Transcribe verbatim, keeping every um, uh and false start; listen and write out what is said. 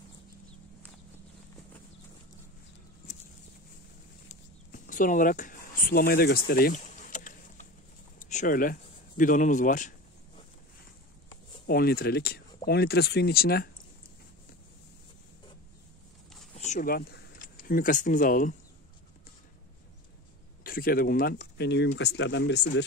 Son olarak sulamayı da göstereyim. Şöyle bidonumuz var. on litrelik. on litre suyun içine şuradan hümik asitimizi alalım. Türkiye'de bulunan en iyi hümik asitlerden birisidir.